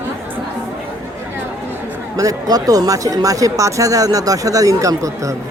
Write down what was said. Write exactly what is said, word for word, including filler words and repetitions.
মানে কত মাসে মাসে পাঁচ হাজার না দশ হাজার ইনকাম করতে হবে?